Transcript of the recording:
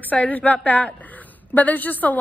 Excited about that. But there's just a